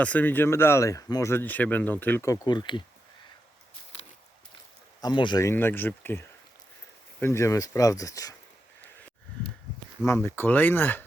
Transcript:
Czasem idziemy dalej. Może dzisiaj będą tylko kurki, a może inne grzybki. Będziemy sprawdzać. Mamy kolejne.